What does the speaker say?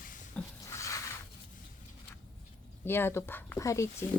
얘도 파리지.